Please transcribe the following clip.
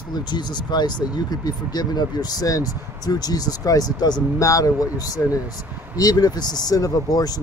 Of Jesus Christ, that you could be forgiven of your sins through Jesus Christ. It doesn't matter what your sin is. Even if it's the sin of abortion.